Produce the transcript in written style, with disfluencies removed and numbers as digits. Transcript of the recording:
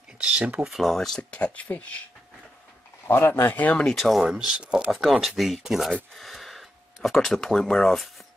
It's simple flies that catch fish. I don't know how many times I've gone to the, you know, I've got to the point where I've